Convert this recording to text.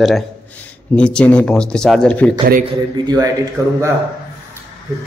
है, नीचे नहीं पहुंचते चार्जर। फिर खड़े खड़े वीडियो एडिट करूंगा। फिर।